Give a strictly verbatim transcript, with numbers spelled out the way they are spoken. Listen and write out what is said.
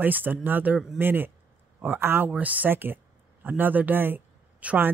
Waste another minute or hour, second, another day trying.